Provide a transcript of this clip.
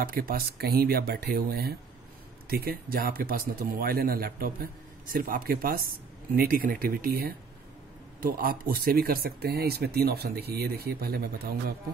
आपके पास कहीं भी आप बैठे हुए हैं, ठीक है, जहां आपके पास ना तो मोबाइल है ना लैपटॉप है, सिर्फ आपके पास नेट की कनेक्टिविटी है, तो आप उससे भी कर सकते हैं। इसमें तीन ऑप्शन देखिए, ये देखिए, पहले मैं बताऊंगा आपको।